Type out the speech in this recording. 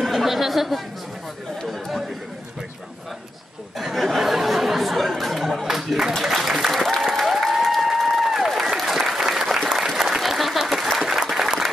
Door, there might be a bit more space around there.